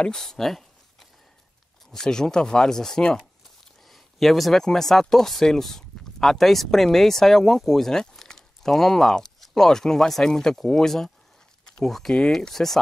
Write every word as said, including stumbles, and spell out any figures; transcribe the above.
Né? Você junta vários assim, ó. E aí você vai começar a torcê-los até espremer e sair alguma coisa, né? Então vamos lá, ó. Lógico, não vai sair muita coisa, porque você sabe.